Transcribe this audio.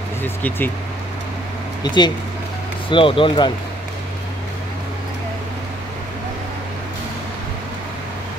This is Kichi. Kichi, slow, don't run.